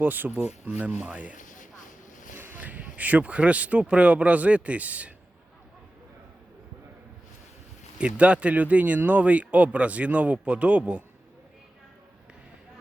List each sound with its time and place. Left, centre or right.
0.0 s speech: right
2.3 s a sound: right
2.6 s speech: right
7.9 s speech: centre